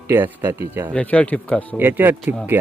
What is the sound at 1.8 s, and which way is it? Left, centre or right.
Speech, centre.